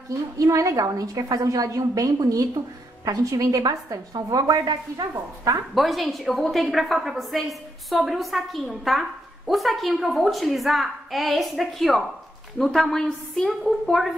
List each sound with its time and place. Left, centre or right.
0.4 s a woman's voice: right
5.8 s a woman's voice: centre